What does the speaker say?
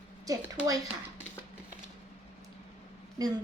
เจ็ดถ้วยค่ะ หนึ่ง